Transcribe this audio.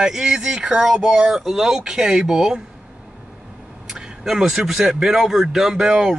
EZ curl bar, low cable. Then I'm gonna superset bent over dumbbell